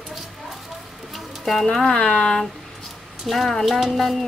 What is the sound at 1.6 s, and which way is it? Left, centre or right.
Speech, centre.